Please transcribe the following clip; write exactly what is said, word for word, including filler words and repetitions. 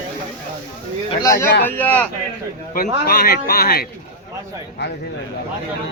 કેટલા છે ભૈયા? પાંસઠ પાંસઠ.